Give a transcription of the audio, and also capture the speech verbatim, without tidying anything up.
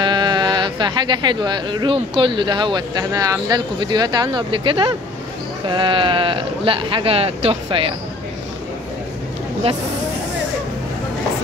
فحاجة حلوة. روم كله ده هوت أنا عامله لكم فيديوهات عنه قبل كده، فلا حاجة تحفة يعني. بس.